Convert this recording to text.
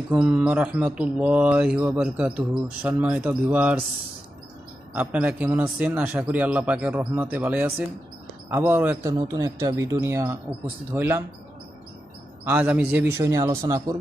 আলাইকুম রহমতুল্লাহি ওবরকাতুহু। সম্মানিত ভিউয়ার্স, আপনারা কেমন আছেন? আশা করি আল্লাহ পাকের রহমতে ভালো আছেন। আবারও একটা নতুন একটা ভিডিও নিয়ে উপস্থিত হইলাম। আজ আমি যে বিষয় নিয়ে আলোচনা করব।